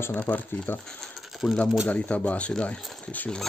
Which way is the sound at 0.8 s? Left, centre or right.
Centre.